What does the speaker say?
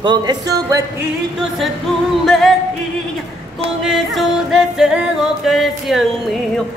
Con esos huequitos en tu mejilla, con esos deseos que sean míos.